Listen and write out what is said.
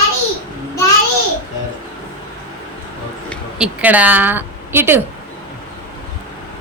ఇక్కడ ఇటు.